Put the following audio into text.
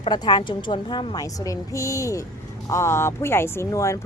ประธานชุมชนผ้าไหมสุรินทร์พี่ ผู้ใหญ่ศรีนวล